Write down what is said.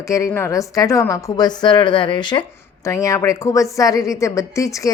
કેરીનો રસ કાઢવામાં ખૂબ જ સરળતા રહેશે. તો અહીંયા આપણે ખૂબ જ સારી રીતે બધી જ.